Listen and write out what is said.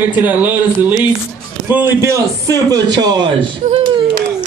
To that Lotus Elise, fully built, supercharged.